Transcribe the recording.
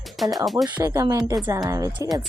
তাহলে অবশ্যই কমেন্টে জানাবে, ঠিক আছে?